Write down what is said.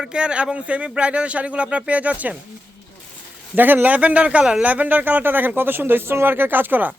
এবং semi bridal শাড়িগুলো আপনারা পেয়ে যাচ্ছেন। দেখেন lavender colour, lavender কালারটা দেখেন কত সুন্দর, স্টোন ওয়ার্কের কাজ করা।